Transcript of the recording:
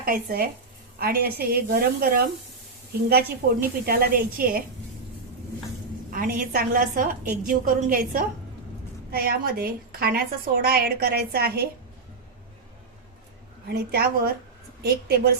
टाकायचं आहे आणि असे गरम गरम हिंगाची फोडणी पिठाला द्यायची आहे आणि हे चांगलं असं एकजीव करून घ्यायचं. तर यामध्ये खाण्याचा सोडा ॲड करायचा आहे आणि त्यावर 1 टेबल.